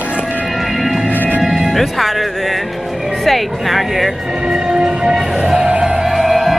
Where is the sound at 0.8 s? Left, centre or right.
Centre.